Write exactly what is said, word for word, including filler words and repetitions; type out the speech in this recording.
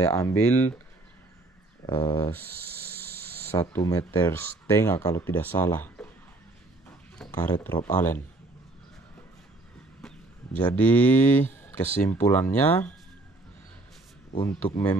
Ambil eh, satu meter setengah kalau tidak salah karet rope alen. Jadi kesimpulannya untuk mem